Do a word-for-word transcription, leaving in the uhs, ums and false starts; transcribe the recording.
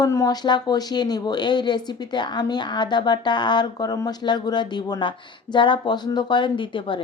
মশলা কষিয়ে নিব। এই রেসিপিতে আমি আদা বাটা আর গরম মশলার গুঁড়া দিব না, যারা পছন্দ করেন দিতে পারেন।